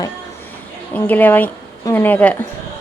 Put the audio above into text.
എങ്കിലേ അവൻ ഇങ്ങനെയൊക്കെ.